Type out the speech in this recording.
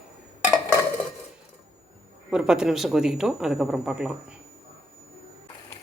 ஒரு 10 நிமிஷம் கொதிக்கட்டும், அதுக்கப்புறம் பார்க்கலாம்.